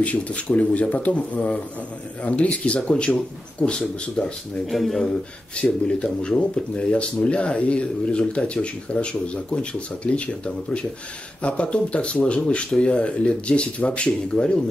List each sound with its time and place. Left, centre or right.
0.0 s speech: left
4.6 s speech: centre
5.6 s speech: left